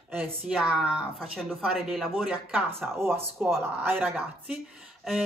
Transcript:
sia facendo fare dei lavori a casa o a scuola ai ragazzi.